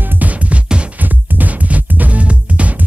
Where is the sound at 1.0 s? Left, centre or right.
Right.